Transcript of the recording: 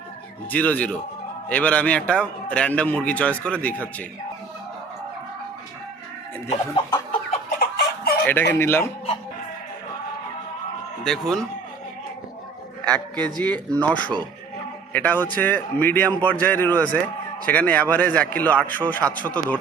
00। এবার আমি একটা র্যান্ডম মুরগি চয়েস করে দেখাচ্ছি। দেখুন, এটাকে নিলাম। দেখুন, 1 কেজি 900। এটা হচ্ছে মিডিয়াম পর্যায়েরই রয়েছে, সেখানে অ্যাভারেজ 1 কিলো 800 700 তো।